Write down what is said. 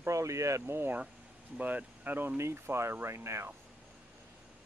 Probably add more, but I don't need fire right now.